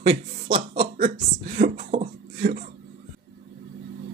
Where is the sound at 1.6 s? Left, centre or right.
Right.